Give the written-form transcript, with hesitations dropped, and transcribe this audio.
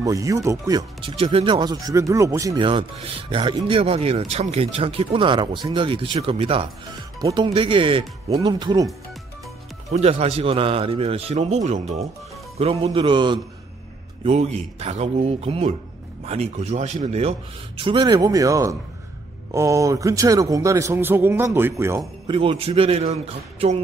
뭐 이유도 없고요. 직접 현장 와서 주변 둘러보시면 야, 임대업하기에는 참 괜찮겠구나 라고 생각이 드실 겁니다. 보통 대개 원룸 투룸 혼자 사시거나 아니면 신혼부부 정도 그런 분들은 여기 다가구 건물 많이 거주하시는데요. 주변에 보면 근처에는 공단의 성서공단도 있고요. 그리고 주변에는 각종